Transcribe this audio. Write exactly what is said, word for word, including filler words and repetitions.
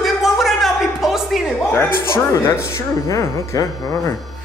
Then why would I not be posting it? Why that's true. That's true. Yeah. Okay. All right.